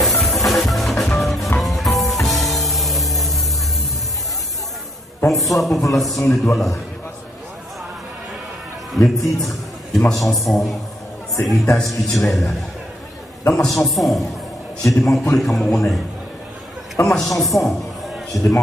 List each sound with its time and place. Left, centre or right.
0.0 s music: centre
5.3 s a man's voice: centre
8.9 s a man's voice: centre
17.0 s a man's voice: left
17.4 s a man's voice: centre
18.3 s a man's voice: left